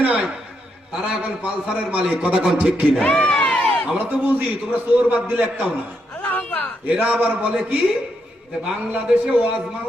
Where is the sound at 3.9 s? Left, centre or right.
Right.